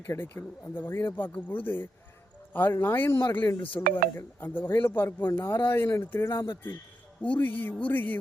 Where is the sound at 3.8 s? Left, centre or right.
Left.